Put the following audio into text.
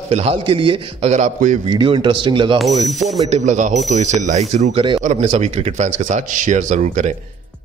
फिलहाल के लिए अगर आपको ये वीडियो इंटरेस्टिंग लगा हो, इंफॉर्मेटिव लगा हो, तो इसे लाइक जरूर करें और अपने सभी क्रिकेट फैंस के साथ शेयर जरूर करें।